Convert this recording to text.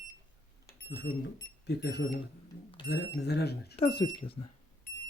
То що пікає, що не заряджене? Та звідки я знаю.